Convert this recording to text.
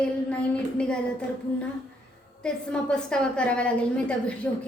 नाही नीट निघालं तर पुन्हा तेच मग पस्तावा करावा लागेल. मी त्या व्हिडिओ.